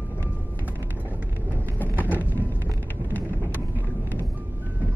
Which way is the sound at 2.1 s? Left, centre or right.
Left.